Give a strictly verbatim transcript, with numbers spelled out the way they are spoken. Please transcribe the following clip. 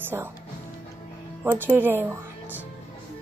So, what do they want?